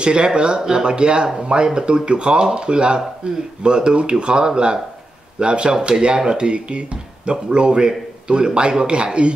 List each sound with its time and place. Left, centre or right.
0.0 s speech: right